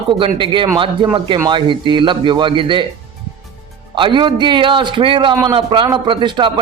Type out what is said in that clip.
ಗಂಟೆಗೆ ಮಾಧ್ಯಮಕ್ಕೆ ಮಾಹಿತಿ ಲಭ್ಯವಾಗಿದೆ. ಅಯೋಧ್ಯೆಯ ಶ್ರೀರಾಮನ ಪ್ರಾಣ ಪ್ರತಿಷ್ಠಾಪನೆ.